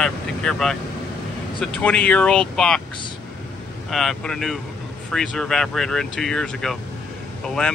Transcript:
Take care, bye. It's a 20-year-old box. I put a new freezer evaporator in 2 years ago. A